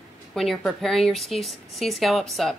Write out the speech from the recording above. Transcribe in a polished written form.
When you're preparing your sea scallop sup.